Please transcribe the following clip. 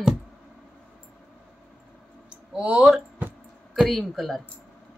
और cream colour.